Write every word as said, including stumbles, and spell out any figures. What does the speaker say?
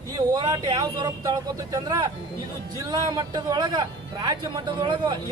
ಈ ಹೋರಾಟ ಯಾವ ಸ್ವರೂಪ ತಳ್ಕೊತೈತಿ ಅಂದ್ರ ಇದು ಜಿಲ್ಲಾ ಮಟ್ಟದೊಳಗ, ರಾಜ್ಯ ಮಟ್ಟದೊಳಗ.